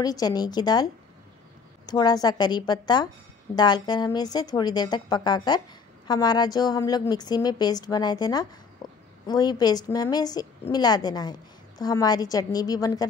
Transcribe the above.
थोड़ी चने की दाल, थोड़ा सा करी पत्ता डालकर हमें इसे थोड़ी देर तक पकाकर हमारा जो हम लोग मिक्सी में पेस्ट बनाए थे ना, वही पेस्ट में हमें इसे मिला देना है। तो हमारी चटनी भी बनकर।